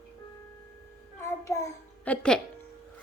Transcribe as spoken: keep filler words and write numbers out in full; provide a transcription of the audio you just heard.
아빠. 아테.